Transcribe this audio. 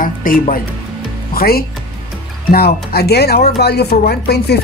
Table. Okay? Now, again, our value for 1.15